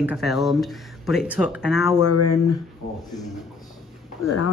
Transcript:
I filmed, but it took an hour and 40 minutes. Was it an hour?